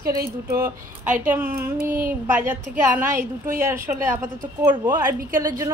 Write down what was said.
এই দুটো আইটেম আমি বাজার থেকে আনা, এই দুটোই আসলে আপাতত করব। আর বিকেলের জন্য।